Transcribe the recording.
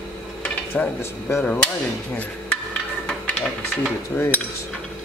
Trying to get some better lighting here. I can see the threads.